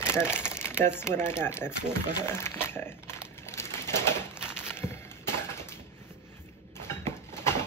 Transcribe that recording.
That's what I got that for her. Okay.